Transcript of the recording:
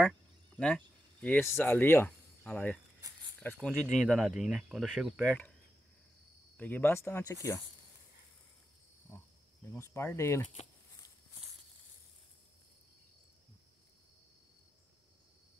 Né? E esses ali, ó. Olha lá, tá escondidinho danadinho, né? Quando eu chego perto, peguei bastante aqui, ó. Ó, peguei uns par dele.